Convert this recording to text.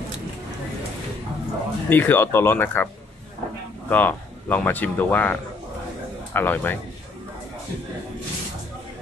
นี่คือออโตโรสนะครับ ก็ลองมาชิมดูว่า อร่อยไหม